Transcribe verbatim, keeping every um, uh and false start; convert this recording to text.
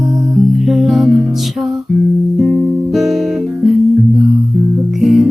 흘러넘쳐 눈 녹은.